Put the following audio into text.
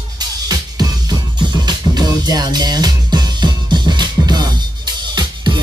No doubt now.